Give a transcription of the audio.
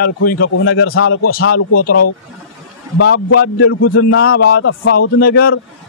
ያልኩኝ ከቁም ነገር ሳልቆጥረው ባጓደልኩትና ባጠፋሁት ነገር።